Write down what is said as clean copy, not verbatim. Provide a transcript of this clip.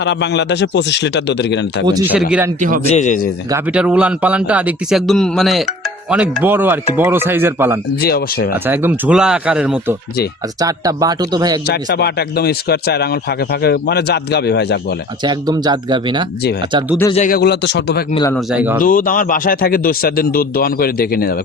সারা বাংলাদেশে 25 লিটার দুধের গ্যারান্টি থাকবে। 25-এর গ্যারান্টি হবে। জি জি জি জি। গাভীটার উলান পালানটা দেখতেছি একদম মানে অনেক বড় আর কি, বড় সাইজের পালান। জি অবশ্যই ভাই। আচ্ছা, একদম ঝোলা আকারের মতো। জি। আচ্ছা, চারটা বাটও তো ভাই একদম চারটা বাট একদম স্কোয়ার, চার আঙুল ফাঁকে ফাঁকে, মানে জাত গাবি ভাই যাক বলে। আচ্ছা, একদম জাত গাভী না? জি ভাই। আচ্ছা, দুধের জায়গাগুলো তো শতভাগ মিলানোর জায়গা হবে। দুধ আমার বাসায় থাকে 2-4 দিন দুধ দোয়ান করে দেখে নিয়ে যাবে।